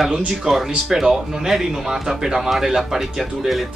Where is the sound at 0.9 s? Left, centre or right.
Centre.